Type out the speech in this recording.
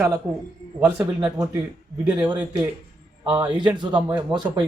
వలస వెళ్ళినటువంటి బిడ్డలు ఎవరైతే ఆ ఏజెంట్స్ మోసపోయి.